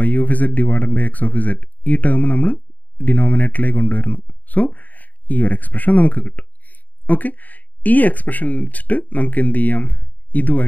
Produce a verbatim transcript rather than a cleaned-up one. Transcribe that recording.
Y of z divided by x of z. ഈ term നമ്മൾ ഡിനോമിനേറ്ററിലേക്ക് കൊണ്ടുവരുന്നു. സോ ഈ ഒരു എക്സ്പ്രഷൻ നമുക്ക് കിട്ടും. ഓക്കെ, ഈ എക്സ്പ്രഷൻ വെച്ചിട്ട് നമുക്ക് എന്ത് ചെയ്യാം? ഇതുമായിട്ട്.